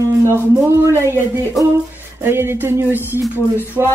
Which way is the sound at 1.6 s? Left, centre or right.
Centre.